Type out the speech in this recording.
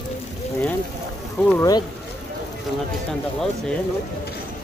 Ayan, full red ang ating Santa Claus. Ayan, oh.